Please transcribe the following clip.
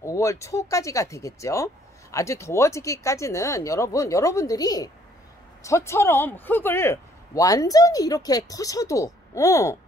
5월 초까지가 되겠죠. 아주 더워지기까지는 여러분들이 저처럼 흙을 완전히 이렇게 터셔도.